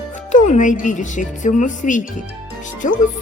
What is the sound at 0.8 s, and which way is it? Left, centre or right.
Speech, left.